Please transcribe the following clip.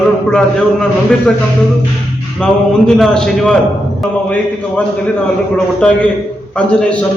ಎಲ್ಲರೂ ಕೂಡ ದೇವ್ರನ್ನ ನಂಬಿರ್ತಕ್ಕಂಥದ್ದು. ನಾವು ಮುಂದಿನ ಶನಿವಾರ ನಮ್ಮ ವೈಯಕ್ತಿಕ ವಾಹನದಲ್ಲಿ ನಾವೆಲ್ಲರೂ ಕೂಡ ಒಟ್ಟಾಗಿ ಆಂಜನೇಯ ಸ್ವಾಮಿ.